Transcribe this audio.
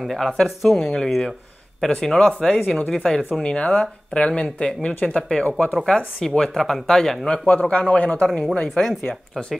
Al hacer zoom en el vídeo. Pero si no lo hacéis, si no utilizáis el zoom ni nada, realmente 1080p o 4K, si vuestra pantalla no es 4K no vais a notar ninguna diferencia. Entonces,